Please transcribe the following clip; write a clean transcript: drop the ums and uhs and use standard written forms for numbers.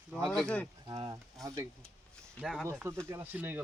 হাত দেখবো। হ্যাঁ। হাত দেখবো। বস্তা তো কেরাসিন হয়ে গেল।